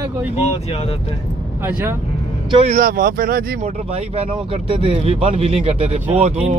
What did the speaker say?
कोई नहीं। बहुत याद आता है। अच्छा। चौधरी साहब वहाँ पे ना जी मोटर बाइक पे ना वो करते थे, वन व्हीलिंग करते थे बहुत। वो।